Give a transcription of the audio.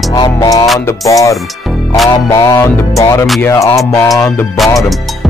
I'm on the bottom. I'm on the bottom, yeah, I'm on the bottom.